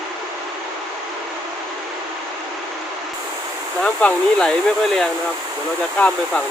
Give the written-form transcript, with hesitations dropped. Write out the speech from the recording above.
น้ำฝั่งนี้ไหลไม่ค่อยแรงนะครับ เดี๋ยวเราจะข้ามไปฝั่ง